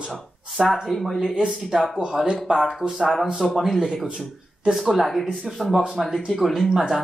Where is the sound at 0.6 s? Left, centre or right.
Centre.